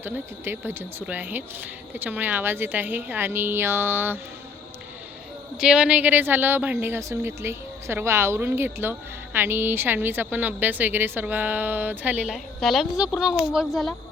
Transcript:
ना, तिथे भजन सुरू आहे, त्याच्यामुळे आवाज येत आहे. आणि जेवण वगैरे झालं, भांडे घासून घेतले, सर्व आवरून घेतलं आणि शान्वीचा पण अभ्यास वगैरे सर्व झालेला आहे. झाला तुझा पूर्ण होमवर्क झाला?